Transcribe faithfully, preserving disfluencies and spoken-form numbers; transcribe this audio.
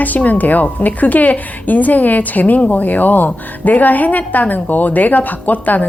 하시면 돼요. 근데 그게 인생의 재미인 거예요. 내가 해냈다는 거, 내가 바꿨다는.